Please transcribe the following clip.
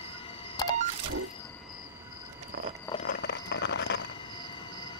(no speech)